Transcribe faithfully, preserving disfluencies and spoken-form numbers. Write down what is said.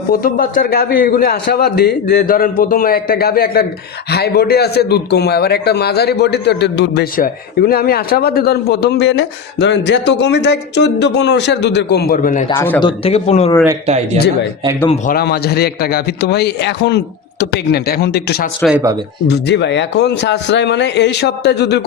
প্রথম বাচ্চার গাভী এগুলি আশাবাদী যে ধরেন প্রথম একটা গাভী একটা হাই বডি আছে দুধ কম হয়, আবার একটা মাঝারি বডিতে একটু দুধ বেশি হয়। এগুলি আমি আশাবাদী ধরেন প্রথম বিয়ে ধরেন যত কমই থাক চোদ্দ পনেরোশের দুধের কম পড়বে না, এটা আশাবাদী। চোদ্দ থেকে পনেরোর একটা আইডিয়া। জি ভাই। একদম ভরা মাঝারি একটা গাভী। তো ভাই এখন তো প্রেগনেন্ট, এখন তো একটু সাশ্রয় পাবে। জি ভাই, এখন সাশ্রয় মানে এই সপ্তাহে যদি।